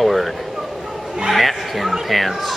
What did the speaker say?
Howard, Napkin Pants.